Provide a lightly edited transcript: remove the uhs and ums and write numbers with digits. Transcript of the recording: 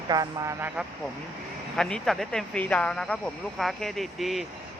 การมานะครับผมคันนี้จัดได้เต็มฟรีดาวน์นะครับผมลูกค้าเครดิตดี